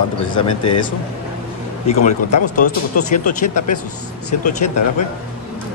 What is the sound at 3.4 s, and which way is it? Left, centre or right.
Speech, left.